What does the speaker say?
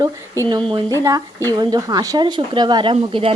ಇನ್ನು ಮುಂದಿನ ಈ ಒಂದು ಆಷಾಢ ಶುಕ್ರವಾರ ಮುಗಿದ.